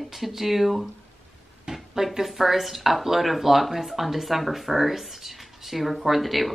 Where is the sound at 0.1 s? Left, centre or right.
Centre.